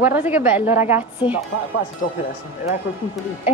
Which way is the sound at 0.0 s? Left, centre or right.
Centre.